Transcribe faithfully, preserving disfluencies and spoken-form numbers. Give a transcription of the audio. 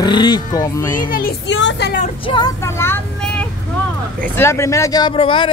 Rico, man. Sí, deliciosa la horchata, la mejor. La primera que va a probar.